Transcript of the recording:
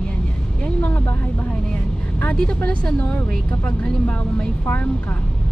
Yan, yan. Yan yung mga bahay-bahay na yan. Ah, dito pala sa Norway, kapag halimbawa may farm ka,